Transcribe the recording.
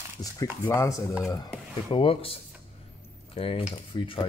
Just quick glance at the paperwork. Okay, free trial.